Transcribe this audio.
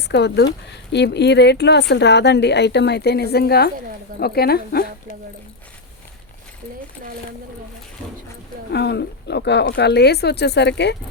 చేసుకోవద్దు. ఈ రేట్లో అసలు రాదండి ఐటమ్ అయితే నిజంగా. ఓకేనా? అవును, ఒక లేస్ వచ్చేసరికి.